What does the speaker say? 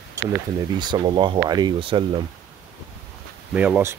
Sunnah Nabi sallallahu alayhi wasallam. May Allah